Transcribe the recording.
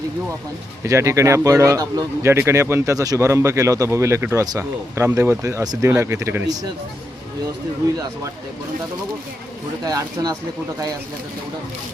घेऊ आपण. ज्या ठिकाणी आपण त्याचा शुभारंभ केला होता भव्य लकी ड्रॉचा, ग्रामदैवत सिद्धिविनायक या ठिकाणी. तिथंच व्यवस्थित होईल असं वाटतंय, परंतु आता बघू, थोडं काही अडचण असले, कुठं काही असलं तर तेवढं.